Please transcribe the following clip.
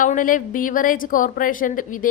ടൗണിലെ beverage corporation.